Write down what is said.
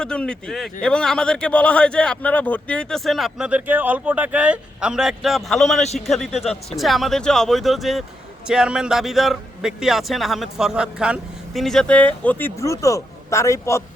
দুর্নীতি। এবং আমাদেরকে বলা হয় যে আপনারা ভর্তি হইতেছেন, আপনাদেরকে অল্প টাকায় আমরা একটা ভালো মানের শিক্ষা দিতে চাচ্ছি। আমাদের যে অবৈধ যে চেয়ারম্যান দাবিদার ব্যক্তি আছেন আহমেদ ফরহাদ খান, তিনি যাতে অতি দ্রুত তার এই পদ